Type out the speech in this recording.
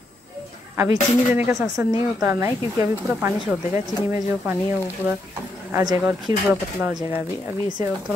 अभी चीनी देने का साथ साथ नहीं उतारना है, क्योंकि अभी पूरा पानी छोड़ देगा। चीनी में जो पानी है वो पूरा आ जाएगा और खीर पूरा पतला हो जाएगा। अभी इसे और थोड़ा।